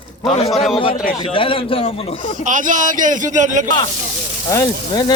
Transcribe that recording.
329. આજે આગે સુધાર.